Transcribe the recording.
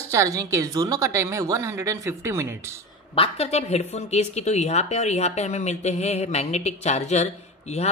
Charging case दोनों का time है 150 मिनट्स। बात करते हैं हेडफोन केस की, तो यहाँ पे और यहाँ पे हमें मिलते हैं मैग्नेटिक चार्जर। यहाँ।